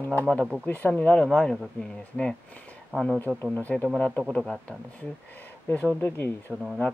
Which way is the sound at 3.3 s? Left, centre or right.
Right.